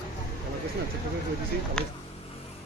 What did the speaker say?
Collaboration and cooperation.